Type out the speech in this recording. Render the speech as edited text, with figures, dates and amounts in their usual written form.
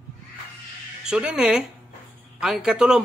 So dinhi ang ikatulong.